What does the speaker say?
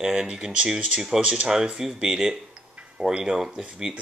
And you can choose to post your time if you've beat it, or, you know, if you beat the